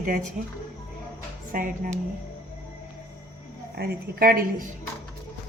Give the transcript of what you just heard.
લીધા છે સાઈડના મેં આ રીતે કાઢી લઈશું.